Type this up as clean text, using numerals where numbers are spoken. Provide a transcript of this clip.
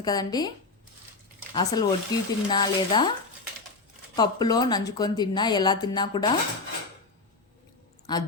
కదండి. అసలు వట్టి తిన్నా లేదా పప్పులో నంజుకొని తిన్నా ఎలా తిన్నా కూడా.